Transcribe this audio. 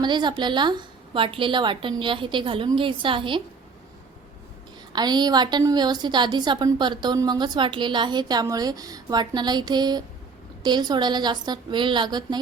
मध्येच आपल्याला वाटलेलं वाटण जे आहे ते घालून घ्यायचं आहे. आणि वाटण व्यवस्थित आधीच आपण परतवून मगच वाटलेलं आहे, त्यामुळे वाटणाला इथे तेल सोडायला जास्त वेळ लागत नाही.